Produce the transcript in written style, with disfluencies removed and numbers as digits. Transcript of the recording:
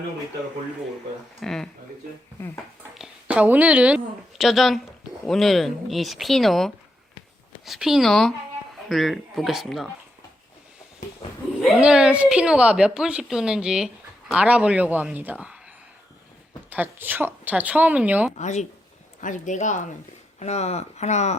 으로 이따가 볼일 보고 올 거야. 응. 알겠지? 자, 오늘은 짜잔. 오늘은 이 스피너를 보겠습니다. 오늘 스피노가 몇 분씩 도는지 알아보려고 합니다. 자, 처음은요. 아직 내가 하면 하나, 하나.